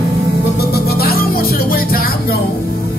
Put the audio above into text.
But I don't want you to wait till I'm gone.